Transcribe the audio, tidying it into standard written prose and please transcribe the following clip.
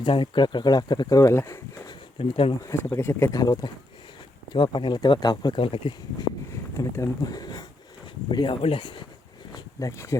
जाणे कडा कडा कडा करू राहिला. तर मित्रांनो, अशा प्रकारे शेतकरी हाल होतात. जेव्हा पाणी आलं तेव्हा धावपळ करावं लागते. तर मित्रांनो, व्हिडिओ आवडल्यास लाईक, शेअर.